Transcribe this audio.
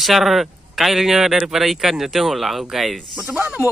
Besar kailnya daripada ikannya, tengoklah guys. Macam mana mau?